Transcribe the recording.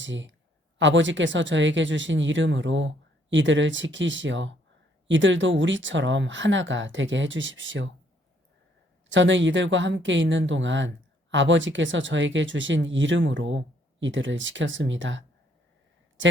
아버지께서 저에게 주신 이름으로 이들을 지키시어 이들도 우리처럼 하나가 되게 해주십시오. 저는 이들과 함께 있는 동안 아버지께서 저에게 주신 이름으로 이들을 지켰습니다.